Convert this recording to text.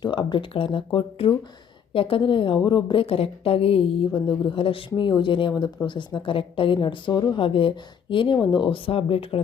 ಅಪ್ಡೇಟ್ಗಳನ್ನು ಕೊಟ್ಟರು. ಯಾಕಂದರೆ ಅವರೊಬ್ಬರೇ ಕರೆಕ್ಟಾಗಿ ಈ ಒಂದು ಗೃಹಲಕ್ಷ್ಮಿ ಯೋಜನೆಯ ಒಂದು ಪ್ರೋಸೆಸ್ನ ಕರೆಕ್ಟಾಗಿ ನಡೆಸೋರು. ಹಾಗೆ ಏನೇ ಒಂದು ಹೊಸ ಅಪ್ಡೇಟ್ಗಳನ್ನು.